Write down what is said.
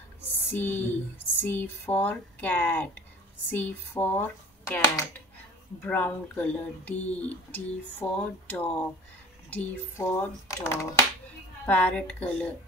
C, C for cat, C for cat. Brown color. D, D for dog, D for dog. Parrot color.